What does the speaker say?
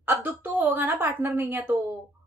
अब दुख तो होगा ना, पार्टनर नहीं है तो।